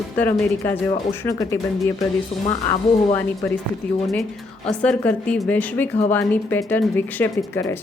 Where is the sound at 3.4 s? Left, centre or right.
Centre.